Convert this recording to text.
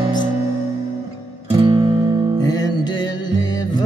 And deliver.